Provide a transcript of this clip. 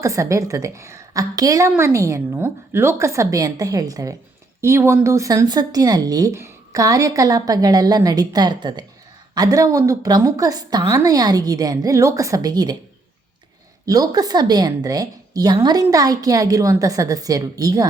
ಲೋಕಸಭೆ ಇರ್ತದೆ. ಆ ಕೆಳಮನೆಯನ್ನು ಲೋಕಸಭೆ ಅಂತ ಹೇಳ್ತೇವೆ. ಈ ಒಂದು ಸಂಸತ್ತಿನಲ್ಲಿ ಕಾರ್ಯಕಲಾಪಗಳೆಲ್ಲ ನಡೀತಾ ಇರ್ತದೆ. ಅದರ ಒಂದು ಪ್ರಮುಖ ಸ್ಥಾನ ಯಾರಿಗಿದೆ ಅಂದರೆ ಲೋಕಸಭೆಗಿದೆ. ಲೋಕಸಭೆ ಅಂದರೆ ಯಾರಿಂದ ಆಯ್ಕೆಯಾಗಿರುವಂಥ ಸದಸ್ಯರು? ಈಗ.